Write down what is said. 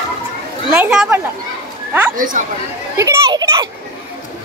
नाही सापडला. हा, इकडे इकडे.